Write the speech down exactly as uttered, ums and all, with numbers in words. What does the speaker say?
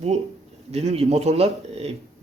Bu dediğim gibi motorlar e,